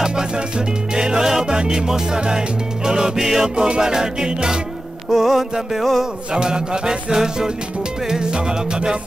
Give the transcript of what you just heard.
Patience, lelo obandi mosala ye, olobi okobala Dina. O Nzambe o, Sabalaka bese. Jolie poupée. Sabalaka bese.